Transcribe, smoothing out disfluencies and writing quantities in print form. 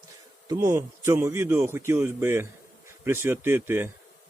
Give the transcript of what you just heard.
Тому в цьому відео хотілося б присвятити.